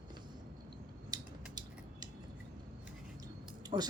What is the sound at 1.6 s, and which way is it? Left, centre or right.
Cutlery, centre.